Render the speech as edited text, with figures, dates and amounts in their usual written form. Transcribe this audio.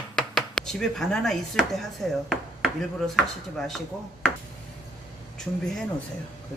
집에 바나나 있을 때 하세요. 일부러 사시지 마시고 준비해 놓으세요.